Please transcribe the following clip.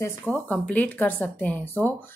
को कंप्लीट कर सकते हैं। सो।